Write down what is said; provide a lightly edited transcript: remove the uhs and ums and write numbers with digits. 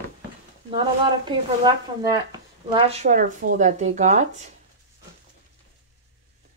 Not a lot of paper left from that last shredder full that they got.